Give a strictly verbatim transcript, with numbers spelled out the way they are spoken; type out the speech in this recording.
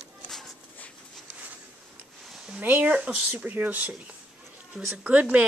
The mayor of Superhero City. He was a good man.